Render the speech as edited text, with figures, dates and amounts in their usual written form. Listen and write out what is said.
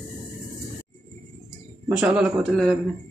ما شاء الله لا قوة الا بالله.